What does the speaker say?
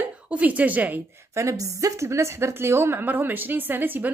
وفيه تجاعيد. فأنا بزاف البنات حضرت ليهم عمرهم 20 سنة تيبانوا.